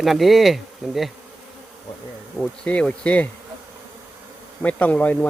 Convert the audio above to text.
นั่นดิ นั่นดิ โอเค โอเค ไม่ต้องลอยนวล